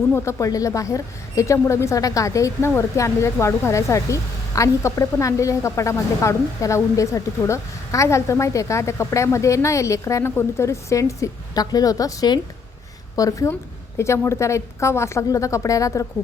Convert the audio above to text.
ऊन होतं पडलेलं बाहेर, त्याच्यामुळं मी सगळ्या गाद्या इथनं वरती आणलेल्या आहेत वाळू घालायसाठी आणि हे कपडे पण आणलेले आहे कपाटामधले काढून त्याला ऊन द्यायसाठी थोडं. काय झालं होतं माहिती आहे का, त्या कपड्यामध्ये ना या लेकरांना कोणीतरी सेंट टाकलेलं होतं, सेंट परफ्यूम, त्याच्यामुळे त्याला इतका वास लागलेला होता कपड्याला तर खूप.